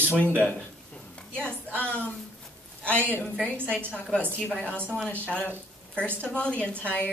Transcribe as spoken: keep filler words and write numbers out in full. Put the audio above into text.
Swing that. Yes, um, I am very excited to talk about Steve. I also want to shout out, first of all, the entire